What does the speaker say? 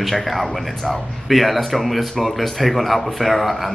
Check it out when it's out. But yeah, let's get on with this vlog. Let's take on Albufeira and